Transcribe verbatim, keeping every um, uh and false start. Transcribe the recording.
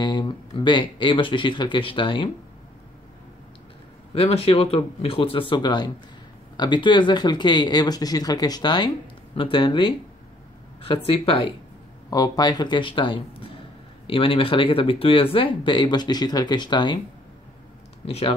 ב-a בשלישית חלקי שתיים, ומשאיר אותו מחוץ לסוגריים. הביטוי הזה חלקי a בשלישית חלקי שתיים נותן לי חצי פאי, או פאי חלקי שתיים. אם אני מחלק את הביטוי הזה ב-a בשלישית חלקי שתיים, נשאר.